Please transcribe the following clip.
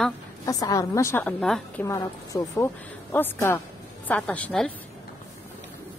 أسعار ما شاء الله كما راكم تشوفوا. أوسكار 19,000.